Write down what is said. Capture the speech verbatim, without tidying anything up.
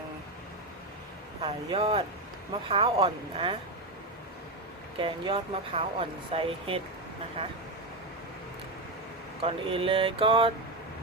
ยอดมะพร้าวอ่อนนะ แกงยอดมะพร้าวอ่อนใส่เห็ดนะคะ ก่อนอื่นเลยก็